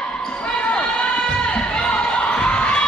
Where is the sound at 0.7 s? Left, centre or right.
Left.